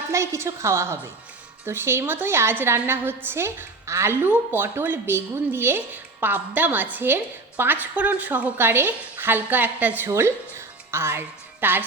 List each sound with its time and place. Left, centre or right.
0.1 s a woman's voice: right